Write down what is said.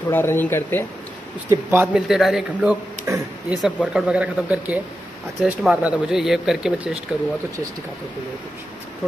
थोड़ा रनिंग करते हैं, उसके बाद मिलते हैं डायरेक्ट हम लोग। ये सब वर्कआउट वगैरह ख़त्म करके चेस्ट मारना था मुझे, ये करके मैं चेस्ट करूँगा तो चेस्ट दिखाता हूँ तुम्हें कुछ।